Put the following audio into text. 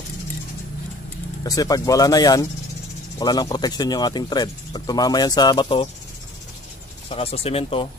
Kasi pag wala na yan, wala nang protection yung ating thread. Pag tumama yan sa bato, saka sa semento,